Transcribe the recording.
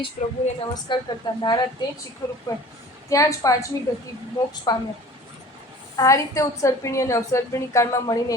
પ્રભુને નમસ્કાર કરતા નારદ તે જ શિખર ઉપર ત્યાં જ પાંચમી ગતિ મોક્ષ પામ્યા. આ રીતે ઉત્સર્પિણી અને અવસર્પિણી કાળમાં મળીને.